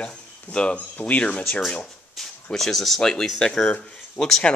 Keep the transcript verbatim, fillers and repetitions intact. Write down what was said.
The bleeder material, which is a slightly thicker, looks kind of